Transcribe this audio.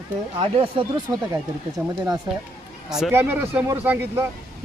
ते आढळ सदृश होतं काहीतरी त्याच्यामध्ये ना असं. कॅमेरा समोर सांगितलं.